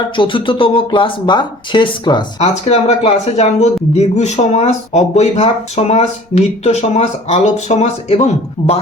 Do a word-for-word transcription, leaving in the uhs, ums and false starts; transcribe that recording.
চতুর্থতম class বা শেষ class. আজকের আমরা ক্লাসে জানবো দ্বিগু সমাস, অব্যয়ীভাব সমাস, নিত্য সমাস, আলোপ সমাস এবং।